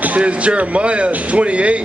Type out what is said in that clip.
Here's Jeremiah 28.